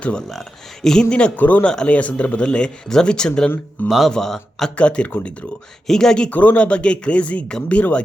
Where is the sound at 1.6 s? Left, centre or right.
Centre.